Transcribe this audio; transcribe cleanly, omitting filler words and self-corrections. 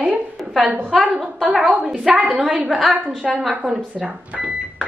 فالبخار اللي بتطلعه بيساعد انه هاي البقع تنشال معكم بسرعة.